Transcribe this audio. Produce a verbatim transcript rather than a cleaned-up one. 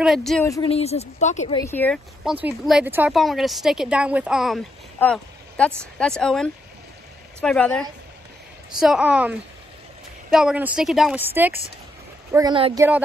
We're gonna do is we're gonna use this bucket right here. Once we lay the tarp on, we're gonna stick it down with, um, oh, that's, that's Owen. It's my brother. So, um, yeah, we're gonna stick it down with sticks. We're gonna get all that.